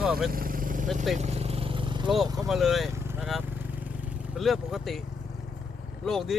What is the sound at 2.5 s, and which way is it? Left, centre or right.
Speech, centre.